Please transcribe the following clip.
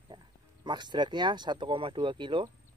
Ya, max dragnya 1,2 kilo.